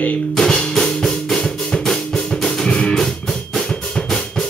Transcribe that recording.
Shape.